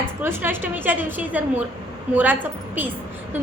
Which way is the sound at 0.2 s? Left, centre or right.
Centre.